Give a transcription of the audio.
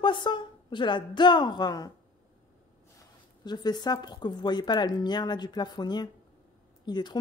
Poisson, je l'adore. Je fais ça pour que vous voyez pas la lumière là du plafonnier. Il est trop